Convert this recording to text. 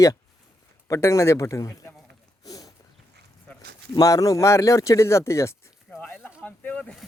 या पटकन दे, पटकन. मारू, मारल्यावर चिडील जाते जास्त.